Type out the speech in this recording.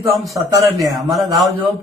तो हम सातारा में है, हमारा गांव जो।